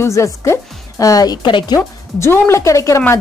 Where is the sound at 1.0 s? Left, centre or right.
Left.